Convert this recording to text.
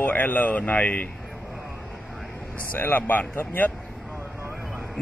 L này sẽ là bản thấp nhất.